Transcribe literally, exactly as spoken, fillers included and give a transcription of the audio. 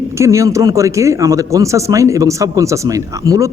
কে নিয়ন্ত্রণ করে কে? আমাদের কনসাস মাইন্ড এবং সাবকনসাস মাইন্ড মূলত।